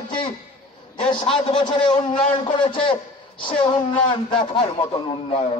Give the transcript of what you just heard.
যে 7 বছরে উন্নয়ন করেছে, সে উন্নয়ন দেখার মতন উন্নয়ন।